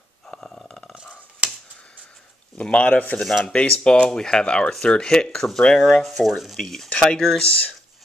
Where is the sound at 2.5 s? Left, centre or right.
Left.